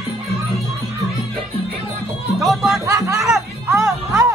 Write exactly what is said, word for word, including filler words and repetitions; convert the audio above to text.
ចូលតខ្លាំងខ្លាំងអើអើ។